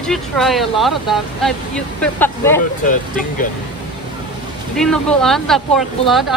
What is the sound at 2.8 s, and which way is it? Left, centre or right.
Speech, left.